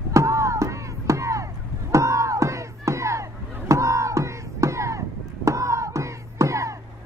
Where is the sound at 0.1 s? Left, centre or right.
Right.